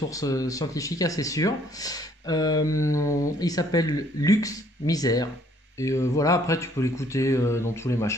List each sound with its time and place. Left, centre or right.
0.1 s speech: centre